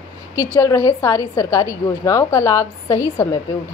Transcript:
कि चल रहे सारी सरकारी योजनाओं का लाभ सही समय पे उठा।